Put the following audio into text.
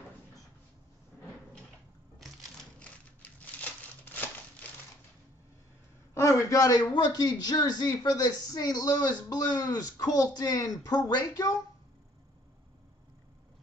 All right, we've got a rookie jersey for the St. Louis Blues, Colton Parayko.